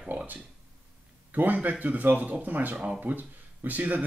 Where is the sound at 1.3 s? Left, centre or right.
Right.